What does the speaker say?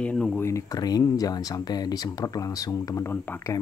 Nunggu ini kering, jangan sampai disemprot langsung teman-teman pakai.